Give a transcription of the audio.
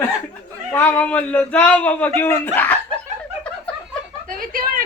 मामा म्हणलं, जा बाबा, घेऊन जा. तुम्ही तेवढं.